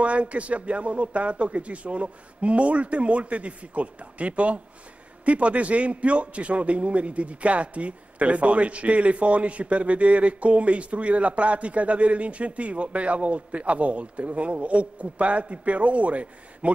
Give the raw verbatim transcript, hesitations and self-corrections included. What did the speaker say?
Anche se abbiamo notato che ci sono molte, molte difficoltà. Tipo? Tipo ad esempio ci sono dei numeri dedicati telefonici. Eh, dove, telefonici per vedere come istruire la pratica ed avere l'incentivo. Beh, a volte, a volte sono occupati per ore.